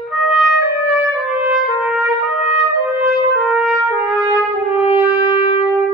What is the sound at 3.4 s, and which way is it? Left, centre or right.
Trumpet, centre.